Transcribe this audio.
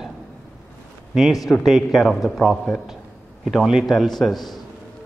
Needs to take care of the prophet. It only tells us.